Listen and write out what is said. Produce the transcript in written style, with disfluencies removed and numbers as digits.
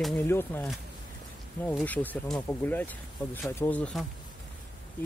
Не летное, но вышел все равно погулять, подышать воздухом.